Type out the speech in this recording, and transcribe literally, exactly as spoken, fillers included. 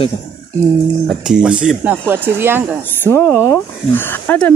Mm. Ati Nafuatilianga. So hata.